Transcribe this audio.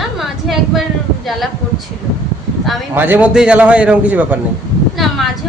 মাঝে একবার জ্বালা করছিল, তো আমি মাঝে মধ্যেই জ্বালা হয় এরকম কিছু ব্যাপার নেই? না, মাঝে।